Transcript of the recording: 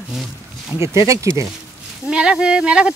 அங்கே திதைக்குது. மிளகு.